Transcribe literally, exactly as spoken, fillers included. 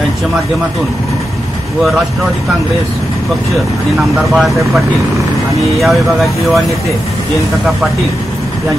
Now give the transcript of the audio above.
यांच्या माध्यमातून व राष्ट्रवादी काँग्रेस पक्ष आणि नामदार बाळासाहेब पाटील आणि या विभागाचे युवा नेते जयंतकाका पाटील.